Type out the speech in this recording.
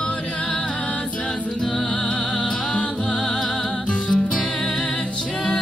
Зазнала.